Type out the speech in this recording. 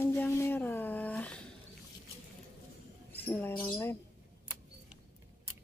Keranjang merah. Bismillahirrahmanirrahim.